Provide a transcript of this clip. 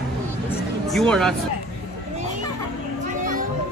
You are not. 3, 2.